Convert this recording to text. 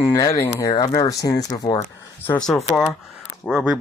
Netting here. I've never seen this before. So far, we